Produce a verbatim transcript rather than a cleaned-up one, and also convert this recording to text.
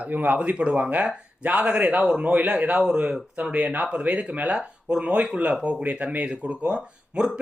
இவங்க அவதிப்படுவாங்க. ஜாதகர் ஏதாவது ஒரு நோயில் ஏதாவது ஒரு தன்னுடைய நாற்பது வயதுக்கு மேலே ஒரு நோய்க்குள்ளே போகக்கூடிய தன்மையை இது கொடுக்கும். முற்ப.